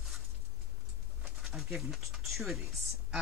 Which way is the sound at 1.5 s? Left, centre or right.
Centre.